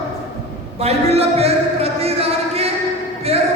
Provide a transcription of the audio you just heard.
బైబిల్లో పేరు ప్రతి దానికి పేరు.